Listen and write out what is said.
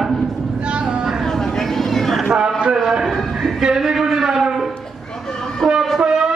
আপনারা জ্ঞানী গুণী মানুষ, কত।